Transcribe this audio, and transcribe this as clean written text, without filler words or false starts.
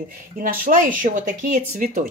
И нашла еще вот такие цветочки.